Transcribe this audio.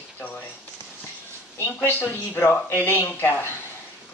Scrittore. In questo libro elenca